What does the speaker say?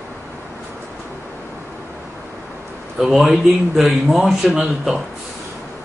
Avoiding the emotional thoughts.